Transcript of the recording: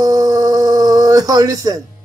Listen.